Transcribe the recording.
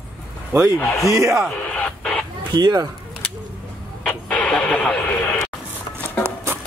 เฮ้ยเพีย เพีย แป๊บนะครับ